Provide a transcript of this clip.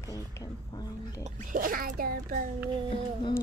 I can find it.